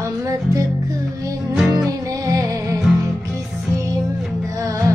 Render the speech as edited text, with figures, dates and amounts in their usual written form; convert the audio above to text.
අමතක වෙන්නේ නෑ කිසිම.